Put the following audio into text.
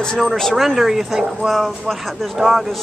It's an owner surrender, you think, well, this dog is